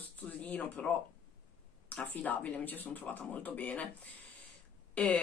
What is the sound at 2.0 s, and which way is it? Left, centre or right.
Speech, left.